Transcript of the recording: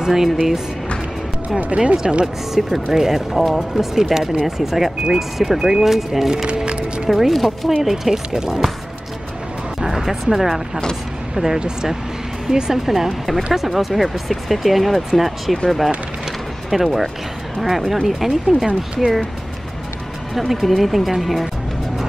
Zillion of these. All right, bananas don't look super great at all. Must be bad banana seeds. I got 3 super green ones and 3, hopefully they taste good ones. All right, got some other avocados for there just to use some for now. Okay, my crescent rolls were here for $6.50. I know that's not cheaper, but it'll work. All right, we don't need anything down here. I don't think we need anything down here.